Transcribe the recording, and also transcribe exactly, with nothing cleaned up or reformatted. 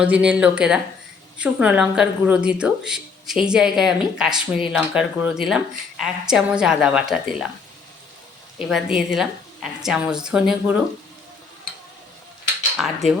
দিনের লোকেরা শুকনো লঙ্কার গুঁড়ো দিত, সেই জায়গায় আমি কাশ্মীরি লঙ্কার গুঁড়ো দিলাম, এক চামচ আদা বাটা দিলাম। এবার দিয়ে দিলাম এক চামচ ধনে গুঁড়ো, আর দেব।